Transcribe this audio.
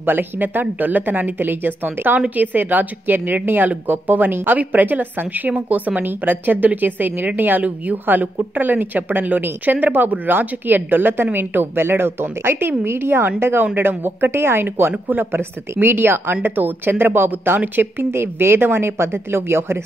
బలహీనత, డొల్లతనాన్ని తెలియజేస్తోంది. తాను చేసే రాజకీయ నిర్ణయాలు గొప్పవని, అవి ప్రజల సంక్షేమం కోసమని, ప్రత్యర్థులు చేసే నిర్ణయాలు, వ్యూహాలు కుట్రలని చెప్పడంలోనే చంద్రబాబు రాజకీయ డొల్లతనం ఏంటో వెల్లడవుతోంది. అయితే మీడియా అండగా ఉండడం ఒక్కటే ఆయనకు అనుకూల పరిస్థితి. మీడియా అండతో చంద్రబాబు తాను చెప్పిందే వేదం అనే పద్ధతిలో వ్యవహరిస్తున్నారు.